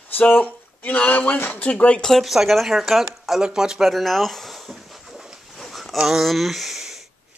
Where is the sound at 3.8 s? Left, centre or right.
Centre.